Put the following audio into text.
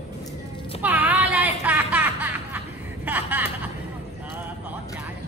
Bỏ đây. Bỏ chạy.